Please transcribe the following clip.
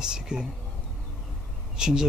İkinci.